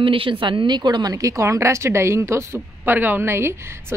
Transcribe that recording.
Combinations అన్నీ కూడా మనకి కాంట్రాస్ట్ డైయింగ్తో సూపర్గా ఉన్నాయి. సో.